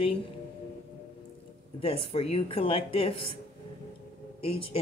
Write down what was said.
That's for you, collectives. Each